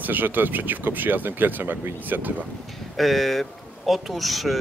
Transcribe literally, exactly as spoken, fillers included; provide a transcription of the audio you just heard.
Że to jest przeciwko przyjaznym Kielcom jakby inicjatywa. E, otóż.